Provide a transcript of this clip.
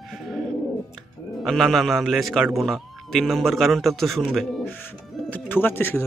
আর না না না, লেজ কাটবো না। 3 নম্বর কারণটা তো শুনবে। তুই ঠুকাচ্ছিস কি?